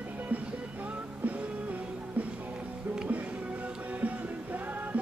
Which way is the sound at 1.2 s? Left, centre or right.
Right.